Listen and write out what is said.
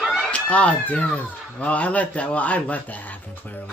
Ah, damn it. Well, I let that happen, clearly.